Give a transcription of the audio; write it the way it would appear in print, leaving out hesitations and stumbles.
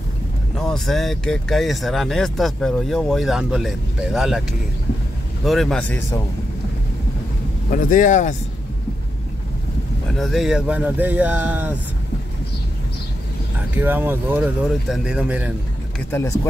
No sé qué calles serán estas, pero yo voy dándole pedal aquí. Duro y macizo. Buenos días. Buenos días, buenos días. Aquí vamos duro, duro y tendido, miren. Aquí está la escuela.